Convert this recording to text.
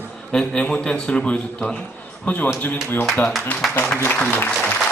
에무 댄스를 보여줬던 호주 원주민 무용단을 잠깐 소개해드리겠습니다.